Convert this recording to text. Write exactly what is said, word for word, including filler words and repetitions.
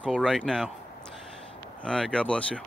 Right now. All right, God bless you.